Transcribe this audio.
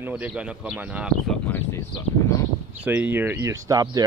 Know they're gonna come and ask something and say something, you know? So you're stopped there.